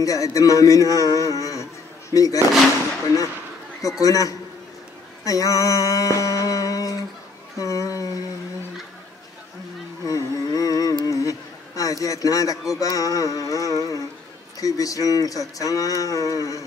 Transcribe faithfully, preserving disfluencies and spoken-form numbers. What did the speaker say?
Demamina mi ga kona tokona ayo ajiat na dakuba kubisrang sochanga.